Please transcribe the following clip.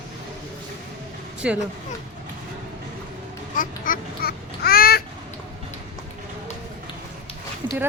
चलो. किती.